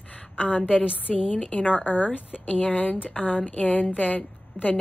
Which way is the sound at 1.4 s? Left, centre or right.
Left.